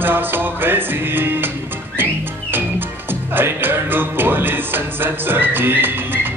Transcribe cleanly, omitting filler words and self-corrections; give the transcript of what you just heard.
Are so crazy. I turned to police and said, "Sir Ji."